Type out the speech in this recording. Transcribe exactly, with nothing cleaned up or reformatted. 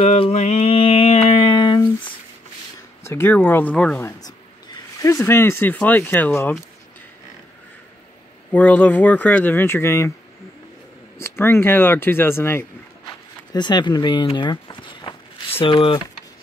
Borderlands. So Gear World of Borderlands. Here's the Fantasy Flight catalog. World of Warcraft Adventure Game. Spring Catalog two thousand eight. This happened to be in there. So, uh,